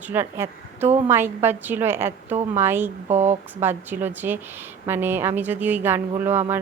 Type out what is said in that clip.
আর এত মাইক বাজছিল, এত mic box বাজছিল যে মানে আমি যদি ওই গানগুলো আমার।